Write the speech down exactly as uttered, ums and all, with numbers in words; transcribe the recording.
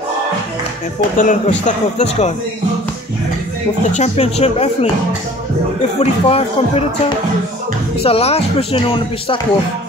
And Paul Dillon got stuck with this guy. With the championship athlete. F forty-five competitor. It's the last person you want to be stuck with.